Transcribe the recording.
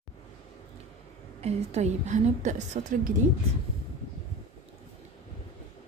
طيب هنبدأ السطر الجديد.